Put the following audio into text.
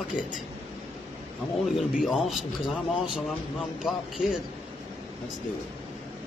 It. I'm only going to be awesome because I'm awesome. I'm Pop Kid. Let's do it.